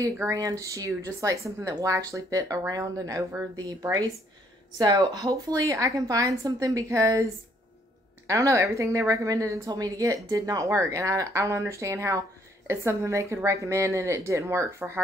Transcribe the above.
A grand shoe, just like something that will actually fit around and over the brace. So hopefully I can find something, because I don't know, everything they recommended and told me to get did not work. And I don't understand how it's something they could recommend and it didn't work for her.